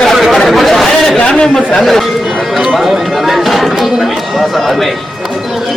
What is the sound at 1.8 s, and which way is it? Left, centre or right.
Speech, centre.